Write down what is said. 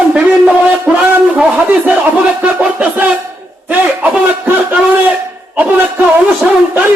বিভিন্নভাবে কোরআন ও হাদিসের অপব্যাখ্যা করতেছে, সেই অপব্যাখ্যার কারণে অপব্যাখ্যা অনুসরণকারী।